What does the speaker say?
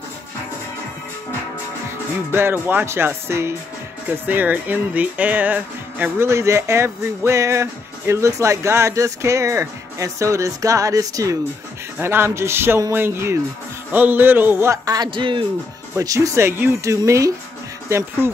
You better watch out, see, because they're in the air, and really they're everywhere. It looks like God does care, and so does God is too. And I'm just showing you a little what I do. But you say you do me, then prove.